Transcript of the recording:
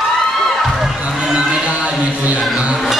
พาเมียมาไม่ได้เมียตัวใหญ่มาก